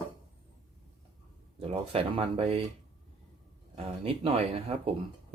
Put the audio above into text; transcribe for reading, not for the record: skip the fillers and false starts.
เดี๋ยวเราใส่น้ำมันไป นิดหน่อยนะครับผม